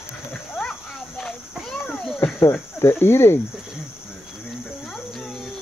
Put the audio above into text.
What are they doing? They're eating. They're eating the piece of meat.